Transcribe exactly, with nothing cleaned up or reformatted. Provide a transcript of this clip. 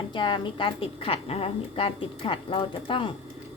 จะมีการติดขัดนะคะ มีการติดขัดเราจะต้อง